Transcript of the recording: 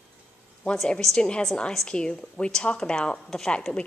Once every student has an ice cube, we talk about the fact that we